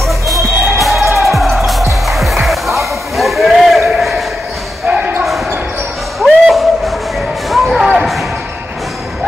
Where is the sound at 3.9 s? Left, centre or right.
Centre.